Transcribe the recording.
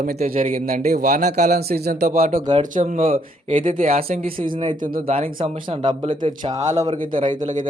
అయితే జరిగిందండి. వానాకాలం సీజన్తో పాటు గడిచంలో ఏదైతే యాసంగి సీజన్ అవుతుందో దానికి సంబంధించిన డబ్బులు అయితే చాలా వరకు అయితే రైతులకైతే.